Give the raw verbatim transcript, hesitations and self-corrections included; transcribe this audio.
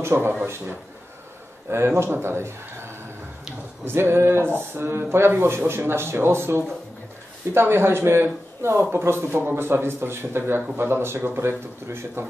Sączowa właśnie. E, można dalej. Z, z, pojawiło się osiemnaście osób i tam jechaliśmy no, po prostu po błogosławieństwo do świętego Jakuba dla naszego projektu, który się tam